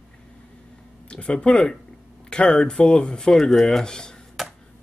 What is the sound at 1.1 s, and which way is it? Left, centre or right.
Speech, centre.